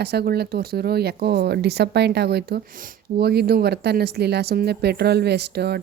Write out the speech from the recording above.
ಹಸಗಳ್ನ ತೋರಿಸಿದ್ರು. ಯಾಕೋ ಡಿಸಪಾಯಿಂಟ್ ಆಗೋಯ್ತು. ಹೋಗಿದ್ದು ವರ್ತ್ ಅನ್ನಿಸ್ಲಿಲ್ಲ. ಸುಮ್ಮನೆ ಪೆಟ್ರೋಲ್ ವೇಸ್ಟು.